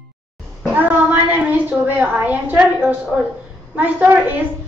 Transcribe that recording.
Hello, my name is Jobeo. I am 12 years old. My story is